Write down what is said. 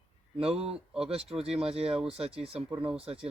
9 August रोजी माझ्या या ऊसाची, संपूर्ण ऊसाची.